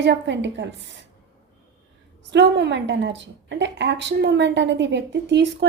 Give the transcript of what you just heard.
Of Pentacles, slow movement energy. అంటే action moment అనేది వ్యక్తి తీసుకో.